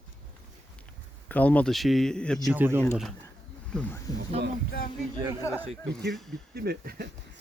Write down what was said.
Kalmadı şey, hep bitirdi onları. Bitti mi?